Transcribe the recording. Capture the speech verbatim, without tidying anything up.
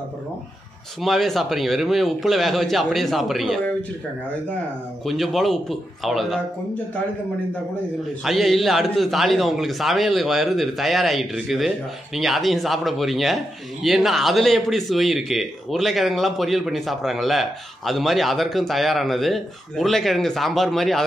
சாப்பிட்றோம். சும்மாவே சாப்பிட்றீங்க, வெறுமே உப்புல வேக வச்சு அப்படியே சாப்பிட்றீங்க. வேக வச்சிருக்காங்க, அதுதான். கொஞ்சம் போல் உப்பு, அவ்வளோதான். கொஞ்சம் தாளிதம் பண்ணியிருந்தா கூட இதனுடைய ஐயா இல்லை, அடுத்தது தாளிதம் உங்களுக்கு சமையல் வருது, தயாராகிட்டு இருக்குது. நீங்கள் அதையும் சாப்பிட போகிறீங்க. ஏன்னா அதில் எப்படி சுவை இருக்குது, உருளைக்கிழங்குலாம் பொரியல் பண்ணி சாப்பிட்றாங்கல்ல, அது மாதிரி அதற்கும் தயாரானது உருளைக்கிழங்கு சாம்பார் மாதிரி.